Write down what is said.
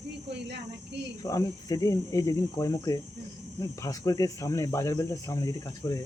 কি কইলা নাকি? তো আমি সেদিন এই যেদিন কয়মুখে আমি ভাস্করকে সামনে বাজার বেলটার সামনে যেটি কাজ করে।